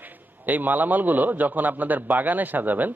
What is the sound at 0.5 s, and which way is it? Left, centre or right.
A man's voice, right.